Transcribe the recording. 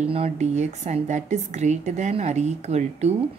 L0 dx, and that is greater than or equal to